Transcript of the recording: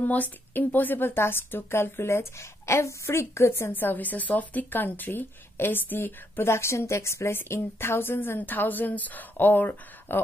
Almost impossible task to calculate every goods and services of the country, as the production takes place in thousands and thousands or